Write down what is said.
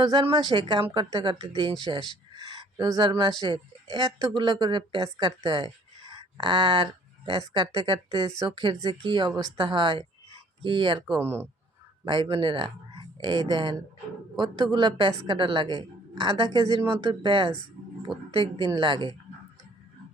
রোজার মাসে কাম করতে করতে দিন শেষ। রোজার মাসে এতগুলো করে পেঁয়াজ কাটতে হয়, আর পেঁয়াজ কাটতে কাটতে চোখের যে কি অবস্থা হয় কি আর কমু ভাই বোনেরা। এই দেন কতগুলো পেঁয়াজ কাটা লাগে, আধা কেজির মতো পেঁয়াজ প্রত্যেক দিন লাগে।